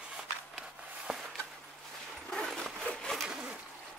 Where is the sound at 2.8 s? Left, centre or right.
Centre.